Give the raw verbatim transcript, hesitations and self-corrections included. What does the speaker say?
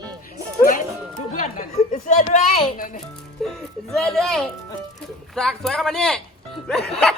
สวยดูเพื่อนนั่น เสื้อด้วย เสื้อด้วย จากสวยเข้ามานี่